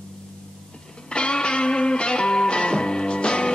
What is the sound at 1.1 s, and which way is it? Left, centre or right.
Music, left.